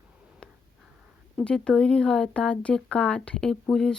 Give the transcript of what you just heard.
যে তৈরি হয় তার যে কাঠ, এই পুজোর।